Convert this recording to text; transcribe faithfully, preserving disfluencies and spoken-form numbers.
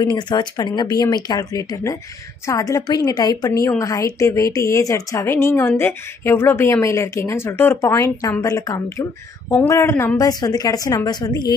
நீங்கள் சர்ச் பண்ணுங்கள் BMI கால்குலேட்டர்னு. So அதில் போய் நீங்கள் டைப் பண்ணி உங்கள் height, weight, age அடித்தாவே நீங்கள் வந்து எவ்வளோ பிஎம்ஐயில் இருக்கீங்கன்னு சொல்லிட்டு ஒரு பாயிண்ட் நம்பரில் காமிக்கும். உங்களோட நம்பர்ஸ் வந்து கிடச்ச நம்பர்ஸ் வந்து.